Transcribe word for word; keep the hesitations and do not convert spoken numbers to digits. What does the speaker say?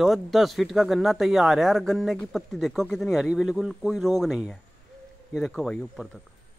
तो दस फीट का गन्ना तैयार है और गन्ने की पत्ती देखो कितनी हरी, बिल्कुल कोई रोग नहीं है। ये देखो भाई ऊपर तक।